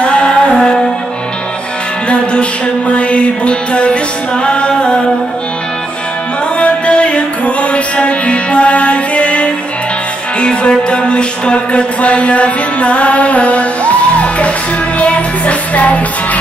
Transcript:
На душе моей будто весна, молодая кровь закипает, и в этом лишь только твоя вина. Как же мне заставить?